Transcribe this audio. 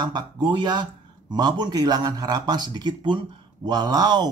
Tampak goyah maupun kehilangan harapan sedikit pun, walau